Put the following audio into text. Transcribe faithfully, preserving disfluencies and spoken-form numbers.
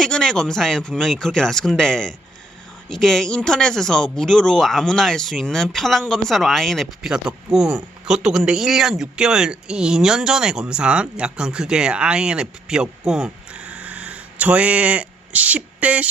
최근에 검사에는 분명히 그렇게 나왔어. 근데 이게 인터넷에서 무료로 아무나 할 수 있는 편한 검사로 아이엔에프피가 떴고, 그것도 근데 일 년 육 개월, 이 년 전에 검사한 약간 그게 아이엔에프피였고, 저의 십 대